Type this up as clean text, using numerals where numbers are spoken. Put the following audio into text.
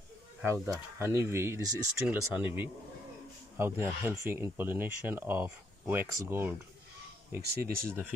How the honeybee, this is stingless honeybee, how they are helping in pollination of wax gourd. You see, this is the